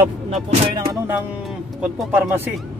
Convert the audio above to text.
Na po tayo ng ano, ng po, pharmacy.